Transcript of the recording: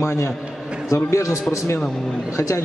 Внимание зарубежным спортсменам, хотя.